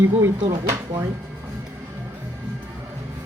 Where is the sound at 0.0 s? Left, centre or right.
Right.